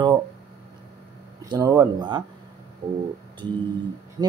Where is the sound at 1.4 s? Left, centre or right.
Centre.